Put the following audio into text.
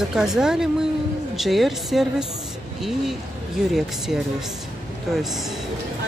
Заказали мы GR сервис и Юрек сервис. То есть.